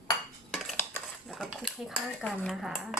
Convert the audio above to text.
แล้วก็คลุกให้เข้ากันนะคะ